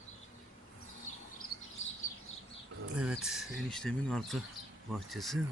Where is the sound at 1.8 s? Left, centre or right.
Left.